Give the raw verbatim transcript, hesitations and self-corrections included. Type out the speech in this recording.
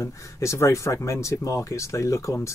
It's a very fragmented market, so they look on.